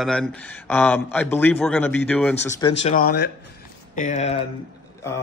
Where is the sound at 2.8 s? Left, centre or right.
Left.